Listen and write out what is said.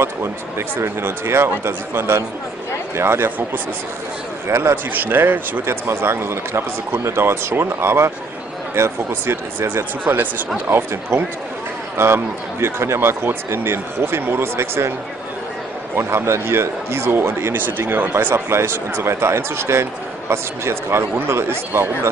Und wechseln hin und her und da sieht man dann, ja, der Fokus ist relativ schnell. Ich würde jetzt mal sagen, so eine knappe Sekunde dauert es schon, aber er fokussiert sehr, sehr zuverlässig und auf den Punkt. Wir können ja mal kurz in den Profi-Modus wechseln und haben dann hier ISO und ähnliche Dinge und Weißabgleich und so weiter einzustellen. Was ich mich jetzt gerade wundere, ist, warum das